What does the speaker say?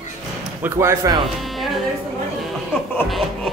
Look who I found. Yeah, there's the money.